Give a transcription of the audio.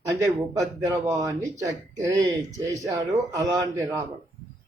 అంటే ఉపద్రవాన్ని చక్రే చేశాడు అలాంటి రావణుడు.